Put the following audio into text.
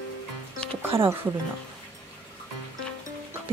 ちょっとカラフルな。